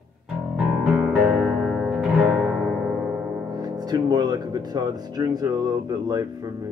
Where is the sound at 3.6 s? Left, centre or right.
Centre.